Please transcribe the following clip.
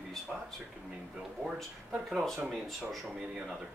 spots, it could mean billboards, but it could also mean social media and other